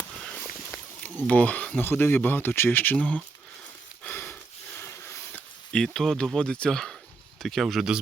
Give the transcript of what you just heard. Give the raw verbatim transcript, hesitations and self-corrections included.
Бо находив я багато чищеного. І то доводиться таке вже до.